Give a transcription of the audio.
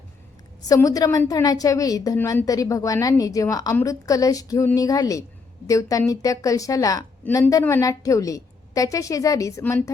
समुद्रमंथनाच्या वेळी धन्वंतरी भगवानांनी जेव्हा अमृत कलश घेऊन निघाले, देवतांनी त्या कलशाला नंदनवनात ठेवले. त्याच्या शेजारीच मंथन.